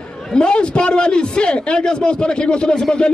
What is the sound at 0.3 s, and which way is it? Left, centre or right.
A man's voice, centre.